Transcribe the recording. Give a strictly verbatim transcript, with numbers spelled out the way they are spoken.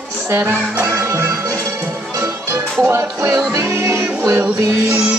Sera. What will be, will be.